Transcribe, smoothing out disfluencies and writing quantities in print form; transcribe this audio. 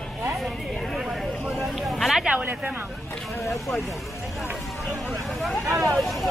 Alájà wo lẹ fẹ́ máa?